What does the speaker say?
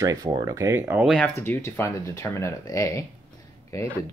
Straightforward, okay? All we have to do to find the determinant of A, okay, the